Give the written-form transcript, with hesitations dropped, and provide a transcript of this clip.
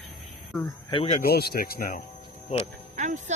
Hey, we got glow sticks now. Look. I'm so.